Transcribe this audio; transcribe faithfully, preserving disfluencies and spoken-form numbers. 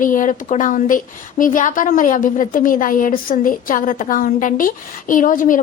ఏడుపు కూడా ఉంది. మీ వ్యాపారం మరియు అభివృద్ధి మీద ఏడుస్తుంది. జాగ్రత్తగా ఉండండి. ఈ రోజు మీరు.